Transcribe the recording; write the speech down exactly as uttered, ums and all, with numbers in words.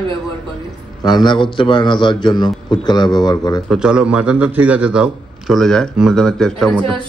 ব্যবহার করে, রান্না করতে পারে না তার জন্য ফুড কালার ব্যবহার করে। তো চলো মাটনটা ঠিক আছে, তাও চলে যায়, মাটনের টেস্টটাও মোটামুটি।